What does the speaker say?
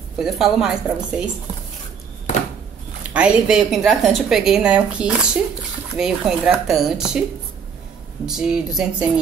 Depois eu falo mais pra vocês. Aí ele veio com hidratante, eu peguei, né, o kit. Veio com hidratante de 200